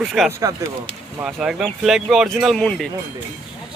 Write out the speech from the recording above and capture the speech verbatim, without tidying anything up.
পুরস্কার। পুরস্কার দেবো। মাশাআল্লাহ, একদম ফ্লেকভি অরিজিনাল মুন্ডি। মুন্ডি।